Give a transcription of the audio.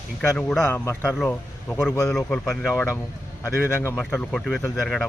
ఇంకాను కూడా మస్టర్లో ఒకరికి బదులు ఒకరు పని రావడము, అదేవిధంగా మస్టర్లు కొట్టివేతలు జరగడం.